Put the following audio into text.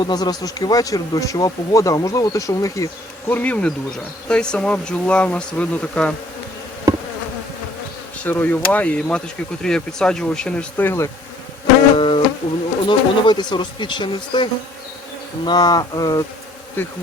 У нас зараз трошки вечір, дощова погода, а можливо те, що в них і кормів не дуже. Та й сама бджола у нас видно така ще ройова, і маточки, котрі я підсаджував, ще не встигли. Оновитися розплід ще не встиг на тих.